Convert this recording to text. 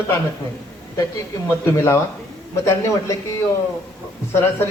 आणत नाही, त्याची किंमत तुम्ही लावा. मग त्यांनी म्हटलं की सरासरी.